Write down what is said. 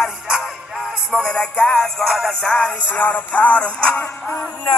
Smoking that gas, got all that Xanny, she on a powder.